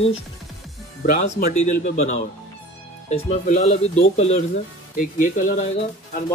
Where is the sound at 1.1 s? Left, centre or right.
Left.